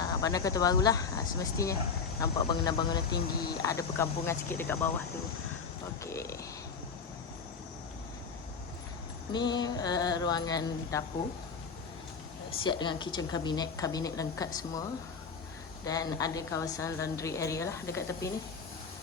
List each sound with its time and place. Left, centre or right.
0.0 s speech: centre
6.0 s speech: centre
9.3 s speech: centre
12.6 s speech: centre